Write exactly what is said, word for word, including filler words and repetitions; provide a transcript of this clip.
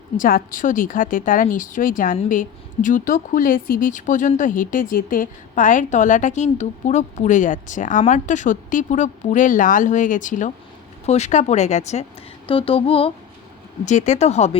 যাচ্ছ দীঘাতে, তারা নিশ্চয়ই জানবে জুতো খুলে সি বিচ পর্যন্ত হেঁটে যেতে পায়ের তলাটা কিন্তু পুরো পুড়ে যাচ্ছে। আমার তো সত্যি পুরো পুড়ে লাল হয়ে গেছিলো, ফোসকা পড়ে গেছে। তো তবুও যেতে তো হবে।